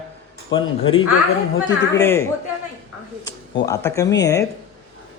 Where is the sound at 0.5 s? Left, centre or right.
Left.